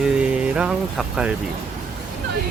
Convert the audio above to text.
랑 닭갈비.